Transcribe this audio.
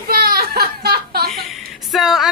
So